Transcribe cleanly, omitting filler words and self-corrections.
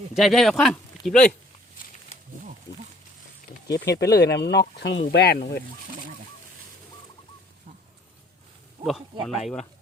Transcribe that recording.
ใหญ่ใหญ่แบบข้างจิบเลย เก็บเห็ดไปเลยนะมันนอกทั้งหมู่บ้านเว้ย ดูเอาไหนวะนะ